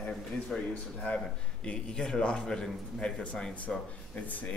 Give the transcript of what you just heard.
It is very useful to have, and you get a lot of it in medical science, so it's